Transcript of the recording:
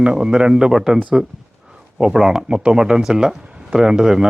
ഒന്ന് രണ്ട് ബട്ടൺസ് ഓപ്പണാണ്, മൊത്തം ബട്ടൺസ് ഇല്ല, ഇത്ര രണ്ട് സൈഡിന്.